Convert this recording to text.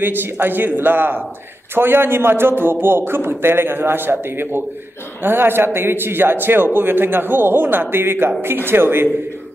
Ve chi a yeˇ uiˍ laˇ. Chaw yaˇ nyi ma cawˇ tuˬ awˬ pon awˬ hkuiˉ puiˍ teh leh ngaˬ hui a shaꞈ teꞈ ve k'o, ngaˬ hui a shaꞈ teꞈ ve chi yaꞈ chehˇ-oˬ k'oˆ ve hk'e, ngaˬ hui awˬ hoˉ naˬ te ve kaꞈ hpiˆ chehˇ-oˬ ve.